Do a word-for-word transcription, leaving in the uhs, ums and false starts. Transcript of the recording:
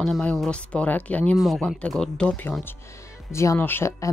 One mają rozporek, ja nie mogłam tego dopiąć, gdzie ja noszę M.